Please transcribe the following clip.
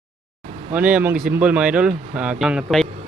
Ano yung among gisimbol, mga idol? Ang.